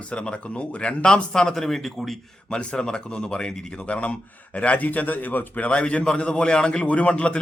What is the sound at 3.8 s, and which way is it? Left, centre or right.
Speech, left.